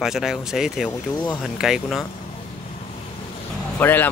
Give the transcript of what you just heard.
Và sau đây con sẽ giới thiệu cô chú hình cây của nó. Và đây là.